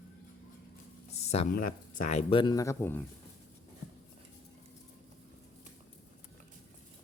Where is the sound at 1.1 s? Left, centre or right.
Left.